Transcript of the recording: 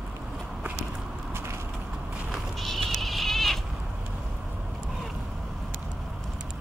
(no speech)